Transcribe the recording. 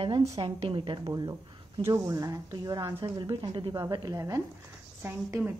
Centimetre बोल लो, जो बोलना है। तो your answer will be 10 to the power 11 centimetre.